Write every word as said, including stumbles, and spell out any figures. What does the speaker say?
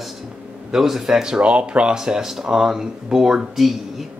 Those effects are all processed on board D.